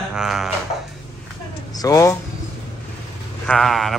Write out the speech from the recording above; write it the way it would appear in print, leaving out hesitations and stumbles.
Ha. So, ha.